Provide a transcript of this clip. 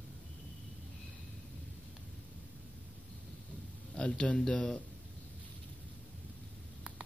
I'll turn the